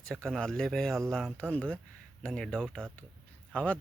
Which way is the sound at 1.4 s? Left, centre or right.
Centre.